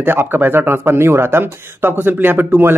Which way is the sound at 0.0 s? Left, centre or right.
Right.